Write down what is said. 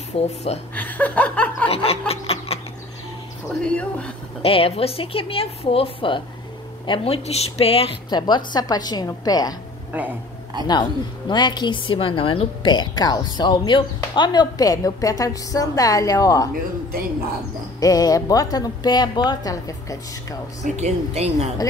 Fofa. Foi eu. É, você que é minha fofa. É muito esperta. Bota o sapatinho no pé. É. Aqui. Não, não é aqui em cima não, é no pé, calça. Ó, meu pé tá de sandália, ó. O meu não tem nada. É, bota no pé, bota. Ela quer ficar descalça. Aqui não tem nada.